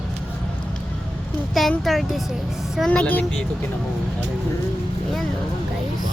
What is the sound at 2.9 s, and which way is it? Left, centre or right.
Speech, centre.